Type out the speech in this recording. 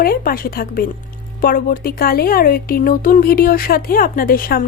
পাশে থাকবেন। পরবর্তীকালে আরও একটি নতুন ভিডিওর সাথে আপনাদের সামনে।